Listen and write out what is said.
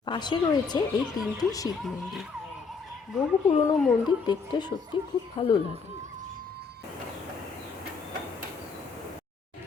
পাশে রয়েছে এই তিনটি শিব মন্দির। বহু পুরনো মন্দির, দেখতে সত্যি খুব ভালো লাগে।